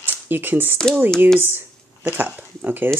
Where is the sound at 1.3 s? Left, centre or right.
Right.